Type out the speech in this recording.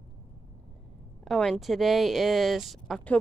Oh, and today is October.